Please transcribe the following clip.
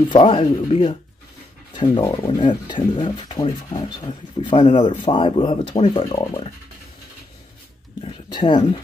Fives, it'll be a $10 winner. Add 10 to that for 25. So I think if we find another 5, we'll have a $25 winner. There's a 10.